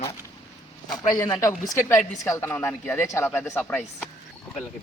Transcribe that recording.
Surprise ఏంటంటే ఒక biscuit packet తీసుకెళ్తున్నాం దానికి, అదే చాలా పెద్ద సర్ప్రైజ్. కుక్క పిల్లకి.